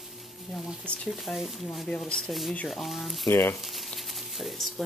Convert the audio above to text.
You don't want this too tight. You want to be able to still use your arm. Yeah. But it splits.